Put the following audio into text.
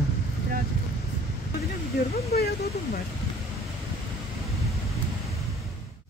Birazcık. Olabilir mi diyorum ama bayağı da odun var.